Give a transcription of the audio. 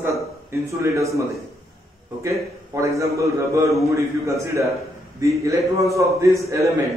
असतात insulators मध्ये. Okay, for example, rubber, wood, if you consider the electrons of this element.